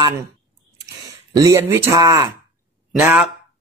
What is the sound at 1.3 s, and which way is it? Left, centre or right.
Speech, centre.